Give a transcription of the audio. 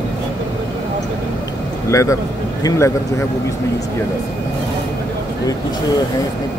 Leather, thin leather जो है वो भी इसमें यूज़ किया जा सकता है। तो ये कुछ हैं इसमें।